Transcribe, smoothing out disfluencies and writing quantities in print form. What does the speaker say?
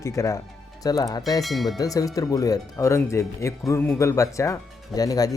करा. चला, आता या सीनबद्दल सविस्तर बोलूयात. औरंगजेब, एक क्रूर मुघल बादशाह, ज्याने गादी.